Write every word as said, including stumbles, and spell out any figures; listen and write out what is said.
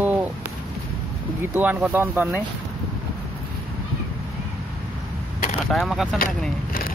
Begituan kau tonton nih. Nah, saya makan snack nih.